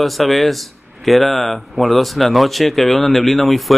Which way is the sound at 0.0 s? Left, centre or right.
Centre.